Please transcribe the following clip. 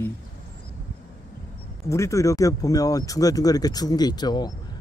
우리도 이렇게 보면 중간중간 이렇게 죽은 게 있죠.